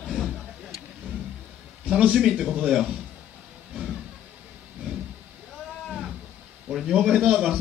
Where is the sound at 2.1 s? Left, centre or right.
Centre.